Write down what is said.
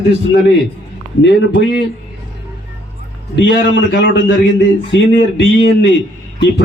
తీస్తుందని నేను పోయి డిఆర్ఎంను కలవడం జరిగింది. సీనియర్ డిఈఎన్ని ఈ.